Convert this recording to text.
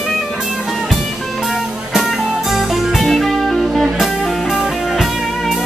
(no speech)